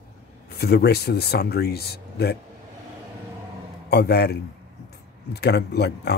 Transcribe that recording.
For the rest of the sundries that I've added, it's going to like